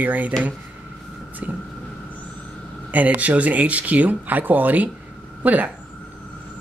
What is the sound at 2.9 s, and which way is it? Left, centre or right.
Speech, right.